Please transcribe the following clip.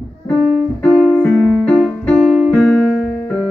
(no speech)